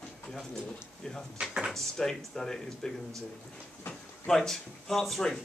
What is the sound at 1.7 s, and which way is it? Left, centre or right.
Speech, centre.